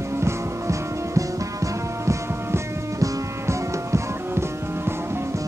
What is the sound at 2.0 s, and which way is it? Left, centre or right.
Music, right.